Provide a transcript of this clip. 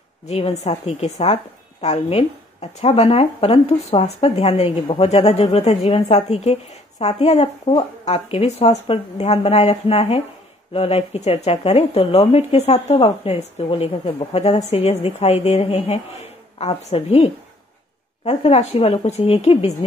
जीवन साथी के साथ तालमेल अच्छा बनाए, परंतु स्वास्थ्य पर ध्यान देने की बहुत ज़्यादा जरूरत है जीवन साथी के साथ ही आज आपको आपके भी स्वास्थ्य पर ध्यान बनाए रखना है। लव लाइफ की चर्चा करें तो लव मेट के साथ तो आप अपने रिश्तों को लेकर के बहुत ज़्यादा सीरियस दिखाई दे रहे हैं। आप सभी कर्क राशि वालों को चाहिए कि बिजनेस।